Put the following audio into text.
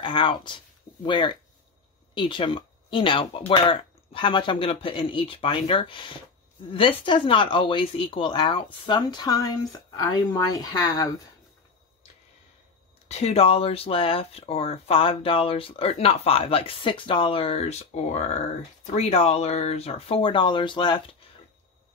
Out where each, you know, where how much I'm going to put in each binder. This does not always equal out. Sometimes I might have $2 left or $5, or not five, like $6 or $3 or $4 left.